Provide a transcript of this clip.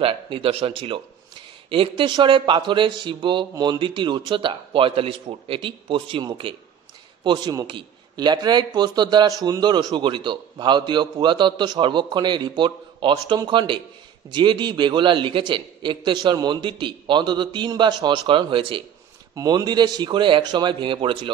নিদর্শন ছিল। এক্তেশ্বরের পাথরের শিব মন্দিরটির উচ্চতা 45 ফুট। এটি পশ্চিমমুখী। ল্যাটেরাইট প্রস্তর দ্বারা সুন্দর ও সুগঠিত। ভারতীয় পুরাতত্ত্ব সর্বেক্ষণের রিপোর্ট অষ্টম খণ্ডে জে.ডি. বেগলার লিখেছেন, এক্তেশ্বর মন্দিরটি অন্তত 3 বার সংস্করণ হয়েছে। মন্দিরের শিখরে একসময় ভেঙে পড়েছিল।